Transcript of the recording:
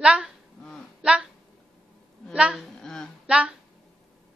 ララララ。